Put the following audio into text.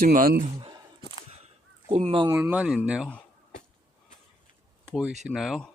하지만 꽃망울만 있네요. 보이시나요?